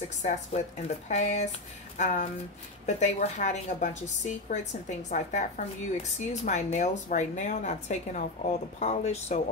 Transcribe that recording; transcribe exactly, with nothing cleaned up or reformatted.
Success with in the past, um, but they were hiding a bunch of secrets and things like that from you. Excuse my nails right now, and I've taken off all the polish, so